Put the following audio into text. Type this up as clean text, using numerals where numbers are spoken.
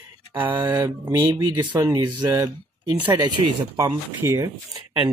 Maybe this one is inside actually is a pump here, and